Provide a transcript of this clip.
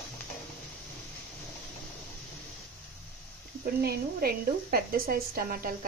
ఇప్పుడు నేను 2 పెద్ద సైజ్ టమాటాలు.